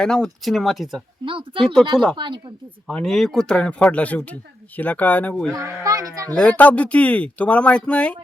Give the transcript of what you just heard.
ना चिनी मातीचा. ही नव्हतं चांगलं तो ठुला. लागत पाणी पण त्याचं. आणि कुत्र्याने फोडला शेवटी. हिला काय ना गोई. पाणी चांगलं. लय ताप देती, तुम्हाला माहित नाही.